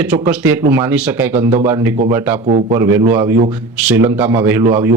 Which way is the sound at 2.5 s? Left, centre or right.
Right.